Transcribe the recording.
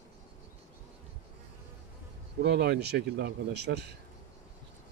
Burada aynı şekilde arkadaşlar.